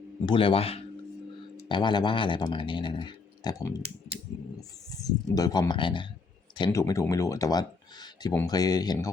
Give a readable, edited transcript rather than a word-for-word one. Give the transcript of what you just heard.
มันพูดอะไรวะ แปลว่าอะไรว่าอะไรประมาณนี้นะแต่ผม โดยความหมายนะ tense ถูกไม่ถูกไม่รู้ แต่ว่าที่ผมเคยเห็นเขา